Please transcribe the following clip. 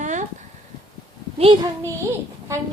บ นี่ทางนี้ทาง